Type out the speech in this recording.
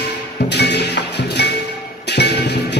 (no speech)